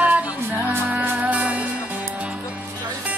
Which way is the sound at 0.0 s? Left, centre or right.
Right.